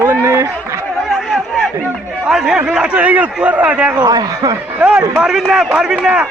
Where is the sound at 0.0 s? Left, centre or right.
Right.